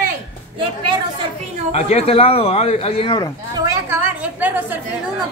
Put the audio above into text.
Es perro Serfín uno. Aquí a este lado, alguien abra. Te voy a acabar, es perro Serfín 1.